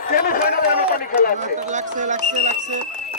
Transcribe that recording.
সেমিফাইনালের মতনই খেলা আছে। লাগছে লাগছে লাগছে।